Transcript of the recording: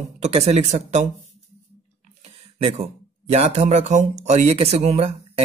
तो कैसे लिख सकता हूं? देखो यहां थंब रखा हूं और ये कैसे घूम रहा?